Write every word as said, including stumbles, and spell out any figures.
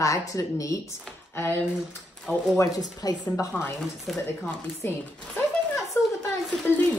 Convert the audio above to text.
Bag to look neat, um, or, or I just place them behind so that they can't be seen. So I think that's all the bags of balloons.